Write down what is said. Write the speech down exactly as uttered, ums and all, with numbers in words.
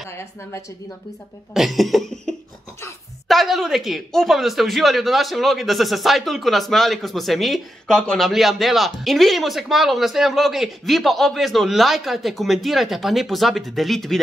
Da, jaz sem več edina pujsa Pepa. Tako da, ludeki, upam, da ste uživali v današnjem vlogi, da ste se vsaj toliko nasmejali, ko smo se mi, kako nam Liam dela. In vidimo se kmalu v naslednjem vlogi, vi pa obvezno lajkajte, komentirajte, pa ne pozabite deliti video.